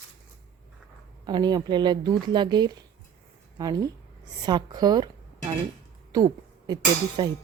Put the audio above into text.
आणि आपल्याला दूध लागेल आणि साखर आणि तूप इत्यादी साहित्य.